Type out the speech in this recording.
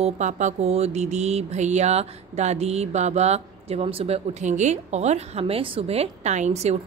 पापा को, दीदी, भैया, दादी, बाबा, जब हम सुबह उठेंगे और हमें सुबह टाइम से उठना।